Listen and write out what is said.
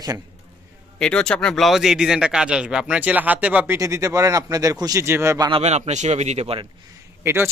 দেখেন এটা হচ্ছে আপনার ব্লাউজ, এই ডিজাইনটা কাজ আসবে। আপনারা চাইলে হাতে বা পিঠে দিতে পারেন, আপনাদের খুশি যেভাবে বানাবেন আপনারা সেভাবে দিতে পারেন। এটা হচ্ছে।